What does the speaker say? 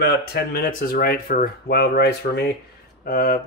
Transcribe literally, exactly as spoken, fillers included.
About ten minutes is right for wild rice for me. Uh,